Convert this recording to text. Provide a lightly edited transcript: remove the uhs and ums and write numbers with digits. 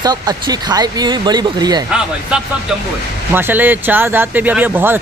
सब अच्छी खाई पी हुई बड़ी बकरी है। हाँ भाई, सब जम्बो है माशाल्लाह। ये 4 दांत पे भी अभी बहुत।